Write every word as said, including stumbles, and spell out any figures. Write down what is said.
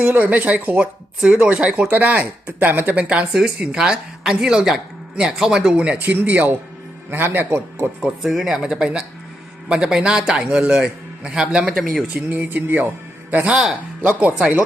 ซื้อโดยไม่ใช้โค้ด ซื้อโดยใช้โค้ดก็ได้ แต่มันจะเป็นการซื้อสินค้า อันที่เราอยากเนี่ยเข้ามาดูเนี่ยชิ้นเดียวนะครับเนี่ยกดกดกดซื้อเนี่ยมันจะไปหน้า มันจะไปหน้าจ่ายเงินเลยนะครับ แล้วมันจะมีอยู่ชิ้นนี้ชิ้นเดียว แต่ถ้าเรากดใส่ลด